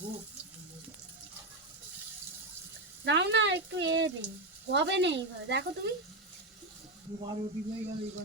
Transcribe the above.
দাও না একটু, এ নেই, হবে না এইভাবে, দেখো তুমি।